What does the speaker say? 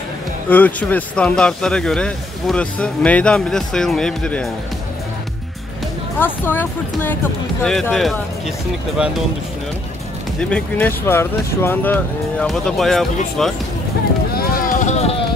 Ölçü ve standartlara göre burası meydan bile sayılmayabilir yani. Az sonra fırtınaya kapılacağız galiba. Evet, kesinlikle ben de onu düşünüyorum. Demek güneş vardı. Şu anda havada bayağı bulut var.